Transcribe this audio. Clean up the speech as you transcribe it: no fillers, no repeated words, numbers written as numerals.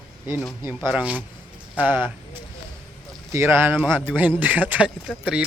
Yun oh, yung parang tirahan ng mga duwende ata ito.